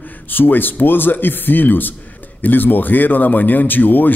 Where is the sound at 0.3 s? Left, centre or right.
Left.